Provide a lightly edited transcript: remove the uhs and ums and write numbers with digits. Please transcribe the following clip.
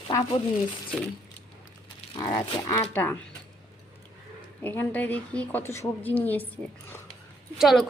পাঁপড় নিয়ে এসছে, আর আছে আটা। এখানটায় দেখি কত সবজি নিয়ে এসছে। চলো।